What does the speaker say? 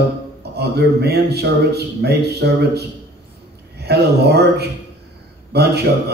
Their men servants, maid servants, had a large bunch of